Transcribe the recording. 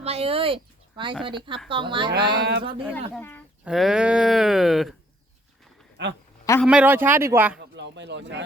ไปเอ้ยไปสวัสดีครับกล้องไว้ สวัสดีนะ เออ อ่ะไม่รอช้าดีกว่า เราไม่รอช้า